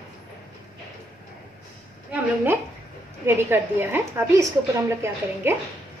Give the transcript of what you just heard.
हम लोग ने रेडी कर दिया है। अभी इसके ऊपर हम लोग क्या करेंगे,